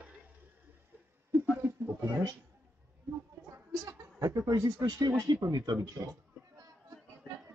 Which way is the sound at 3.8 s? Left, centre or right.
Right.